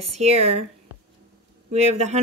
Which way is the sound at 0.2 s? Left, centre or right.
Right.